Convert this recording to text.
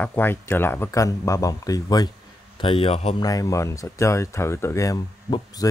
Quay trở lại với kênh Ba Bồng TV. Thì hôm nay mình sẽ chơi thử tựa game PUBG.